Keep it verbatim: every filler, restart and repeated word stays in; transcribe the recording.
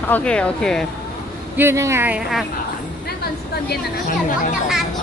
โอเค โอเค ยืนยังไงอะ นั่งตอนตอนเย็นอะนะ เดี๋ยวรถจะมา